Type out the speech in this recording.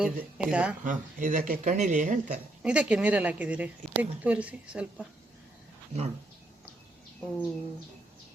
ಇದಾ? ಇದಕ್ಕೆ ಕಣಿಲೆ ಹೇಳ್ತಾರೆ. ಇದಕ್ಕೆ ನೀರಲ್ಲಿ ಹಾಕಿದ್ದೀರಿ, ತೆಗೆದು ತೋರಿಸಿ ಸ್ವಲ್ಪ. ನೋಡು. ಓ.